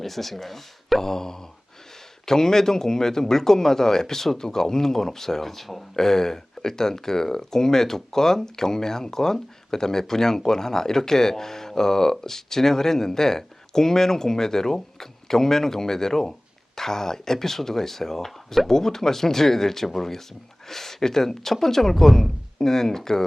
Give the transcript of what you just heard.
있으신가요? 경매든 공매든 물건마다 에피소드가 없는 건 없어요. 그렇죠. 예. 일단 그 공매 두 건, 경매 한 건, 그다음에 분양권 하나 이렇게 진행을 했는데 공매는 공매대로, 경매는 경매대로 다 에피소드가 있어요. 그래서 뭐부터 말씀드려야 될지 모르겠습니다. 일단 첫 번째 물건은 그